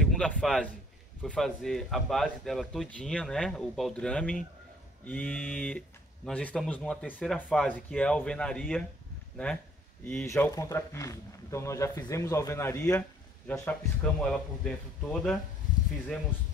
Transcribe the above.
Segunda fase foi fazer a base dela todinha, né? O baldrame. E nós estamos numa terceira fase, que é a alvenaria, né? E já o contrapiso. Então nós já fizemos a alvenaria, já chapiscamos ela por dentro toda, fizemos